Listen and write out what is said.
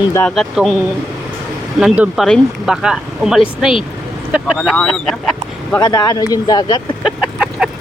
Dagat kung nandun pa rin, baka umalis na eh. Baka naanod na. Baka naano yung dagat.